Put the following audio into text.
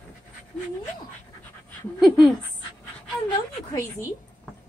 Yeah. Yes. Hello, you crazy.